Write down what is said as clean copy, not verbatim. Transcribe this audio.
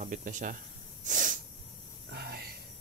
Kabit na siya. Ay.